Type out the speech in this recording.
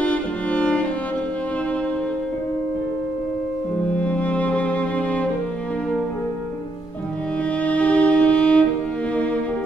(no speech)